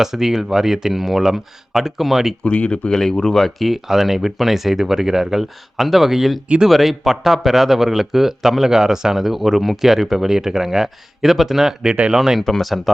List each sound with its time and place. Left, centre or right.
0.0 s a man's voice: centre
2.4 s speech: left
3.0 s a man's voice: centre
12.4 s speech: centre